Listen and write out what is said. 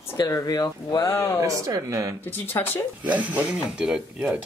Let's get a reveal. Wow. It's starting to... Did you touch it? Yeah, what do you mean, did I? Yeah, I